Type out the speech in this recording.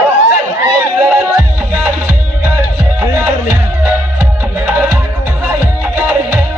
चल पोरी जरा चिल कर, चिल कर, चिल कर. राग तुझा हिल कर, हिल.